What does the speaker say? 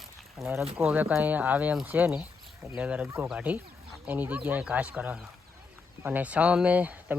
અને રજકો હવે કાંઈ આવે એમ છે નહીં, એટલે હવે રજકો કાઢી એની જગ્યાએ ઘાસ કરવાનો. અને સામે તમે.